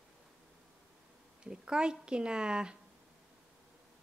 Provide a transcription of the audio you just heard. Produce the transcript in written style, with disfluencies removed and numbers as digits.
Eli kaikki nämä.